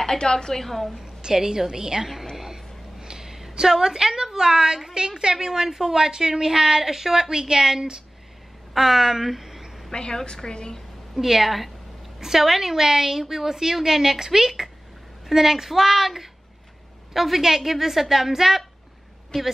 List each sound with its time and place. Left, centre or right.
0.2 s a woman's voice: left
0.6 s a woman's voice: centre
1.0 s a woman's voice: right
2.3 s a sound: centre
3.5 s a woman's voice: centre
5.0 s a woman's voice: right
5.3 s a woman's voice: centre
5.9 s a woman's voice: right
8.7 s a woman's voice: centre
9.9 s a woman's voice: left
11.1 s a woman's voice: centre
12.2 s a woman's voice: centre